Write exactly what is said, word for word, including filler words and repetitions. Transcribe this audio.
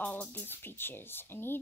All of these peaches. I need